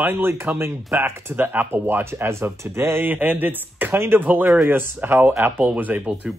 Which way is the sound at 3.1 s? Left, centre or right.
Right.